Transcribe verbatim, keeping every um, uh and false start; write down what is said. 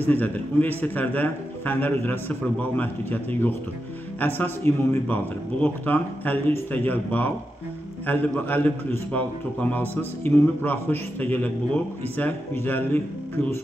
Necədir? Universitetlərdə fənlər üzrə sıfır bal məhdudiyyəti yoxdur. Əsas ümumi baldır. Blokdan əlli üstəgəl bal, əlli, əlli plus bal toplamalısınız. Ümumi buraxılış üstəgəl blok isə yüz əlli plus.